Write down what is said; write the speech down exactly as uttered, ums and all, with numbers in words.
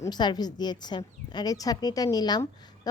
Service দিয়েছে। আর এই ছাঁকনিটা নিলাম।